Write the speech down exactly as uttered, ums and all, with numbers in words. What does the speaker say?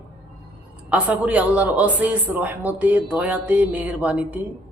আশা করি আল্লাহর অশেষ রহমতে, দয়াতে, মেহেরবানিতে।